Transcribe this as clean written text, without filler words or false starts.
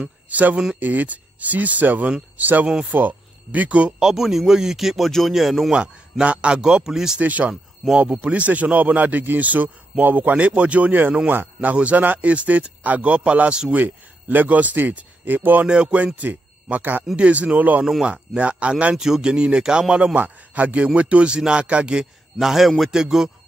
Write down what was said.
786774. Biko, ọ bụ na ị nweghị ike ịkpọje onye enunwa na Agọ Police Station ma ọ bụ police station ọbụla dị gị nso, ma ọ bụkwa na ịkpọje onye enunwa na Hosanna Estate, Ago Palace Way, Lagos State, ịkpọọ n'ekwentị maka ndị ezinụlọ ọnụnwa na-aṅa ntị oge niile ka a mara ma ha ga-enweta ozi n'aka gị na ha enwetago.